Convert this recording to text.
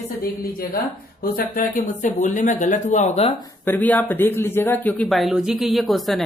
से देख लीजिएगा, हो सकता है कि मुझसे बोलने में गलत हुआ होगा, फिर भी आप देख लीजिएगा क्योंकि बायोलॉजी के ये क्वेश्चन है।